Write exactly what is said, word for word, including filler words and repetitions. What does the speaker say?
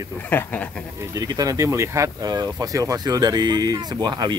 Gitu. Ya, jadi kita nanti melihat eh, fosil-fosil dari sebuah alien.